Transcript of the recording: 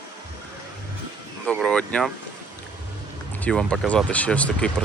Доброго дня. Хотів вам показати ще ось такий.